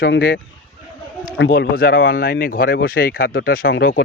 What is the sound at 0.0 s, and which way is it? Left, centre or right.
Speech, left.